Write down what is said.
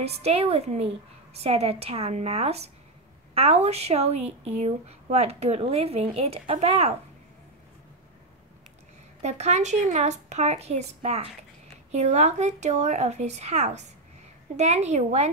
And stay with me, said the town mouse. I will show you what good living is about. The country mouse parked his bag. He locked the door of his house. Then he went.